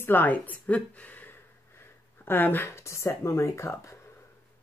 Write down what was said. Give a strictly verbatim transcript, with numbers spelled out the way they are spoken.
Light um, to set my makeup.